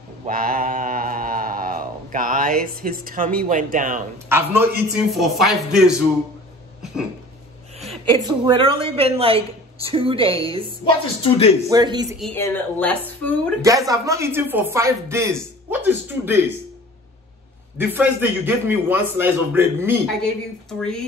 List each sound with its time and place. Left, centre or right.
0.3 s a sound: right
3.3 s speech: right
4.3 s a man's voice: centre
7.8 s a sound: centre
8.3 s speech: centre
11.2 s speech: centre
11.7 s speech: centre
12.2 s a man's voice: centre
13.6 s speech: centre
17.7 s a man's voice: centre